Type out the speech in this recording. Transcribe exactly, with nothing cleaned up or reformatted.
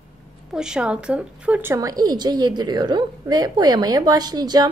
Boşaltın. Fırçama iyice yediriyorum ve boyamaya başlayacağım.